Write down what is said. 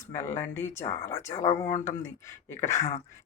Smell అండి చాలా చాలా బాగుంటుంది ఇక్కడ.